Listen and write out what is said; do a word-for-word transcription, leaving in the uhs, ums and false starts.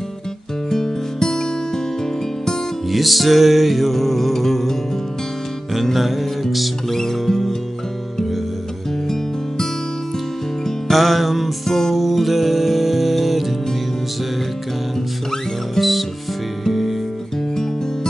You say you're an explorer. I am folded in music and philosophy.